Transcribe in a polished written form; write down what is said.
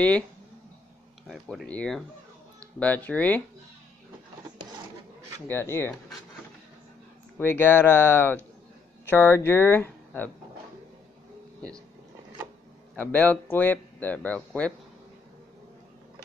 I put it here. Battery. We got here. We got a charger, a belt clip, the belt clip.